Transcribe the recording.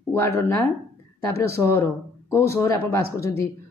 ୱାର୍ଡ଼ର ନାଁ, ତାପରେ ସହର, କେଉଁ ସହରରେ ଆପଣ ବାସ କରୁଛନ୍ତି।